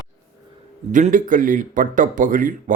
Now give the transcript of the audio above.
திண்டுக்கல்லில் பட்டப்பகலில்.